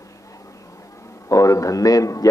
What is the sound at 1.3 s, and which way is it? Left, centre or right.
A man's voice, left.